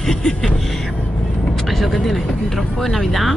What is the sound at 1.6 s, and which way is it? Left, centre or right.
A woman's voice, centre.